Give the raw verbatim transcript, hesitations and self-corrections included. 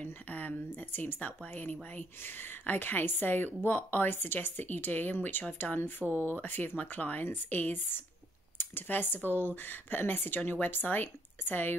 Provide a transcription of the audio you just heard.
Um, it seems that way anyway. Okay, so what I suggest that you do, and which I've done for a few of my clients, is to first of all put a message on your website. So